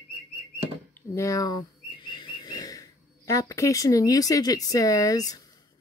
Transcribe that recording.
Now, application and usage, it says,